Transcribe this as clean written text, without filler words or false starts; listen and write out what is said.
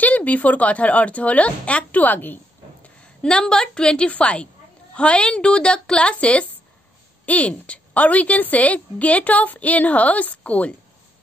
Before কথার অর্থ হলো একটু আগেই। Number 25, when do the classes end, or we can say get off in her school?